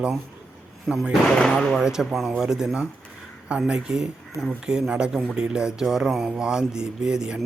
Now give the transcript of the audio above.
நம்ம இவ்வளோ நாள் உழைச்ச பணம் வருதுன்னா அன்னைக்கு நமக்கு நடக்க முடியல, ஜுரம், வாந்தி, பேதி.